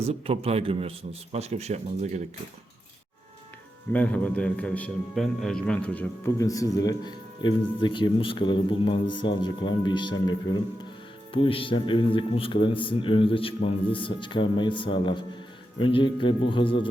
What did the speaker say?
Kazıp toprağa gömüyorsunuz. Başka bir şey yapmanıza gerek yok. Merhaba değerli kardeşlerim, ben Ercüment Hoca. Bugün sizlere evinizdeki muskaları bulmanızı sağlayacak olan bir işlem yapıyorum. Bu işlem evinizdeki muskaların sizin önünüze çıkarmayı sağlar. Öncelikle bu hazır.